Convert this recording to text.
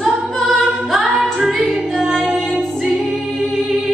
Slumber, I dreamed I did see.